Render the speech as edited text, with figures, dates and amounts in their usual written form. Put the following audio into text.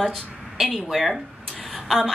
Much anywhere.